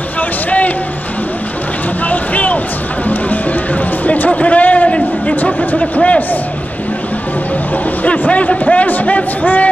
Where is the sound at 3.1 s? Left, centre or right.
Left.